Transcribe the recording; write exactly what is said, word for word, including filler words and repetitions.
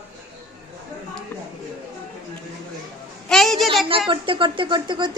এই যে রান্না করতে করতে করতে করতে।